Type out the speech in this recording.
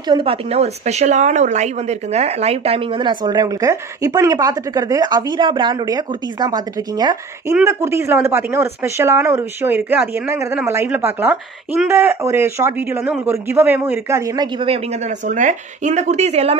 வந்து பார்த்தீங்கன்னா ஒரு ஸ்பெஷலான ஒரு லைவ் வந்து இருக்குங்க. லைவ் டைமிங் வந்து நான் சொல்கிறேன் உங்களுக்கு. இப்போ நீங்கள் பார்த்துட்டு இருக்கிறது அவீரா பிராண்டுடைய குர்த்திஸ் தான் பார்த்துட்டு இருக்கீங்க. இந்த குர்த்திஸில் வந்து பார்த்தீங்கன்னா ஒரு ஸ்பெஷலான ஒரு விஷயம் இருக்குது. அது என்னங்கிறத நம்ம லைவ்ல பார்க்கலாம். இந்த ஒரு ஷார்ட் வீடியோல வந்து உங்களுக்கு ஒரு கிவ் அவேவும் இருக்குது. அது என்ன கிவ் அவே அப்படிங்கிறத நான் சொல்கிறேன். இந்த குர்த்திஸ் எல்லாமே.